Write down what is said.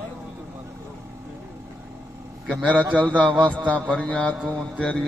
کہ میرا چلدا واسطہ پریاں توں، تیری۔